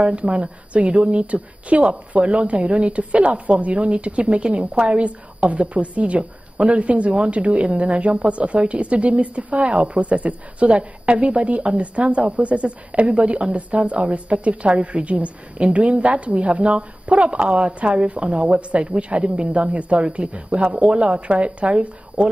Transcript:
Manner. So you don't need to queue up for a long time. You don't need to fill out forms. You don't need to keep making inquiries of the procedure. One of the things we want to do in the Nigerian Ports Authority is to demystify our processes so that everybody understands our processes, everybody understands our respective tariff regimes. In doing that, we have now put up our tariff on our website, which hadn't been done historically. We have all our tariffs, all